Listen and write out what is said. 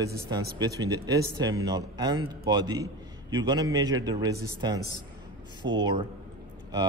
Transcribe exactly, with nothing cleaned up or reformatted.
Resistance between the S terminal and body. You're gonna measure the resistance for